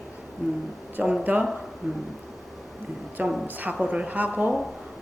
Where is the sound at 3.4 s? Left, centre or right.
Right.